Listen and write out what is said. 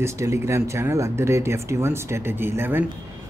This Telegram channel @FT1 Strategy 11.